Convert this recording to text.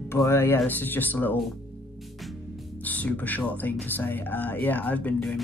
But yeah, this is just a little super short thing to say. Yeah, I've been doing